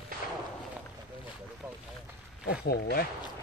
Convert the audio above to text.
โอ้โหเว้ย